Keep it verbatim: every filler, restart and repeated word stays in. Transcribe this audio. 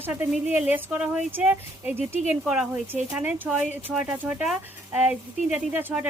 সাথে মিলিয়ে লেস করা হয়েছে, এই যে টিকেন করা হয়েছে। এখানে ছয় ছয়টা ছয়টা, তিনটা তিনটা ছয়টা।